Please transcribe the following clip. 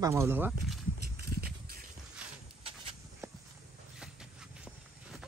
Pamaulawa.